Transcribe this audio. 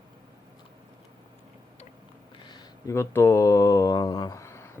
이것도